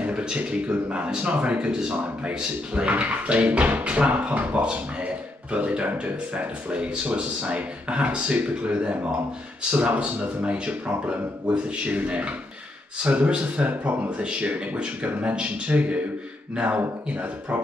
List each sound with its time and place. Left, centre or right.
0.0 s speech: right
1.7 s speech: centre
2.2 s speech: right